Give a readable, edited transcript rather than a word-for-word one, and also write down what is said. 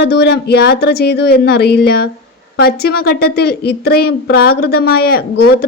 ദൂരം യാത്ര ചെയ്തു എന്നറിയില്ല. പശ്ചിമഘട്ടത്തിൽ ഇത്രയും പ്രാകൃതമായ ഗോത്ര.